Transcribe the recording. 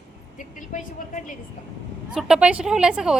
तिकटील पैसे वर काढले दिसता. सुट्ट पैसे ठेवलाय का?